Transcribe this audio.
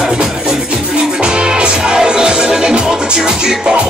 The sky is the limit and you know that you keep on.